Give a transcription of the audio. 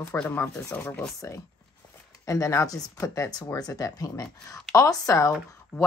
Before the month is over, we'll see. And then I'll just put that towards a debt payment. Also,